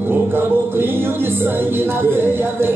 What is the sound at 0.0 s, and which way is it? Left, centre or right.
Music, right.